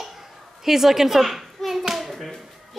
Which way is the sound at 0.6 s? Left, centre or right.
Centre.